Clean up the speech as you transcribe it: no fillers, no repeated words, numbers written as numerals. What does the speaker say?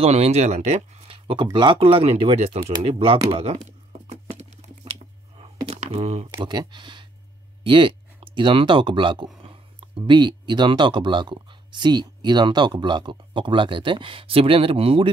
మనం ఏం చేయాలంటే ఒక బ్లాక్ లాగా నేను డివైడ్ చేస్తాను చూడండి, బ్లాక్ లాగా. ఓకే, ఏ ఇదంతా ఒక బ్లాకు, బి ఇదంతా ఒక బ్లాకు, సి ఇదంతా ఒక బ్లాకు, ఒక బ్లాక్ అయితే. సో ఇప్పుడు ఏంటంటే మూడు.